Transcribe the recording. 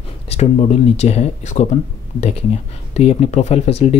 Student module नीचे है, इसको अपन देखेंगे। तो ये अपनी प्रोफाइल फैसिलिटी।